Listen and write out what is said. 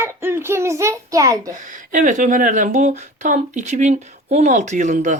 Ülkemize geldi? Evet Ömer Erdem, bu tam 2016 yılında.